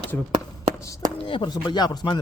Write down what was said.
Чи ви... Та ні, просто я просто мене.